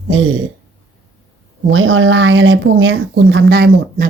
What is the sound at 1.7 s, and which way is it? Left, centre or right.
Speech, right.